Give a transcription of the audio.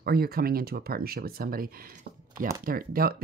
Or you're coming into a partnership with somebody. Yeah,